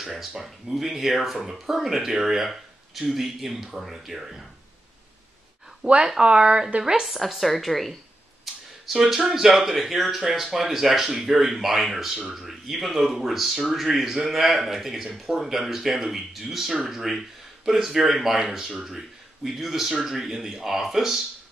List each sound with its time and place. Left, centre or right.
0.0 s speech: centre
5.8 s speech: right
7.2 s speech: centre
8.8 s speech: centre